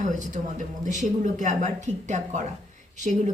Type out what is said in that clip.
হয়েছে তোমাদের মধ্যে, সেগুলোকে আবার ঠিকঠাক করা, সেগুলো।